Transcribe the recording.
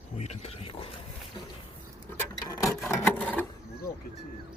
오일은 들어있고. 뭐가 없겠지.